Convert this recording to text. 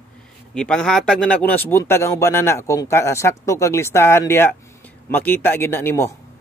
Gipanghatag na nako na sa buntag ang uban na kung sakto kag listahan diha, makita gid na nimo.